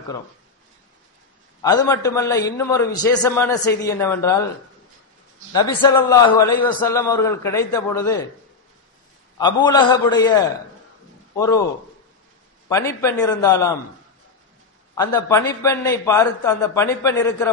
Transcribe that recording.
இருக்கிறோம். அது மட்டுமல்ல, இன்னும் ஒரு விசேஷமான செய்தி என்னவென்றால், நபி ஸல்லல்லாஹு அலைஹி வஸல்லம் அவர்கள் கிடைத்த பொழுது அபூலஹபுடைய ஒரு பணிப்பெண் இருந்தாலாம். அந்த பணிப்பெண்ணை பார்த்து, அந்த பணிப்பெண் இருக்கிற